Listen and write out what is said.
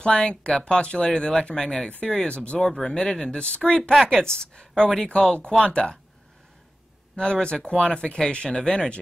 Planck postulated the electromagnetic theory is absorbed or emitted in discrete packets, or what he called quanta. In other words, a quantification of energy.